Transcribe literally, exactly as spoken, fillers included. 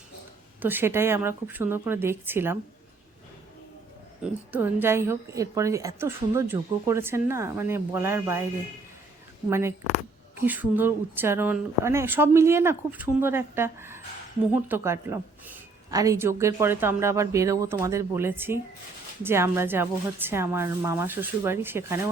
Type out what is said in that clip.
তো সেটাই আমরা খুব সুন্দর করে দেখছিলাম। তো যাই হোক, এরপরে এত সুন্দর যজ্ঞ করেছেন না, মানে বলার বাইরে, মানে কি সুন্দর উচ্চারণ, মানে সব মিলিয়ে না খুব সুন্দর একটা মুহূর্ত কাটলো। আর এই যজ্ঞের পরে তো আমরা আবার বেরোবো, তোমাদের বলেছি যে আমরা যাব হচ্ছে আমার মামা শ্বশুরবাড়ি, সেখানেও।